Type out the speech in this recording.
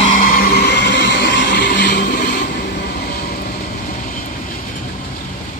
(no speech)